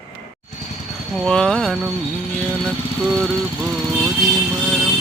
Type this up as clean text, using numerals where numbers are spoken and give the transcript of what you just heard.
வானம் எனக்கொரு போதி மரம்.